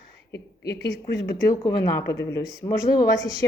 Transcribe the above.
Якусь бутилку вина подивлюсь. Можливо, у вас іще.